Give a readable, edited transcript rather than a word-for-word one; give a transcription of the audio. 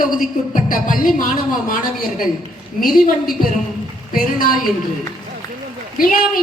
தொகுதிக்குட்பட்ட பள்ளி மாணவ மாணவியர்கள் மிதிவண்டி பெறும் பெருநாள் என்று. விழாவின்.